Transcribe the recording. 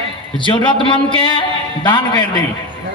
जरूरतमंद के दान कर दी।